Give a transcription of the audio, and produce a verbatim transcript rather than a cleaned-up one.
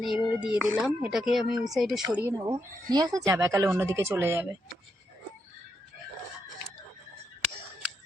এইভাবে দিয়ে দিলাম, এটাকে আমি ওই সাইডে সরিয়ে নেবো। নিয়ে আসো, যাবে একালে অন্যদিকে চলে যাবে।